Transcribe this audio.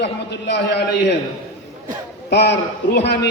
রহমতুল্লাহ আলাইহির তার রুহানি।